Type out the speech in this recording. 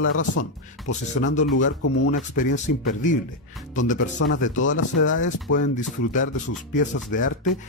La razón, posicionando el lugar como una experiencia imperdible, donde personas de todas las edades pueden disfrutar de sus piezas de arte.